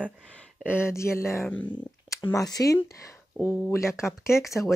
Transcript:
ديال مافين ولا كاب كيك حتى هو.